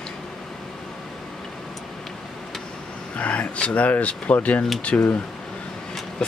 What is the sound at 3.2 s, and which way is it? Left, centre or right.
Speech, left.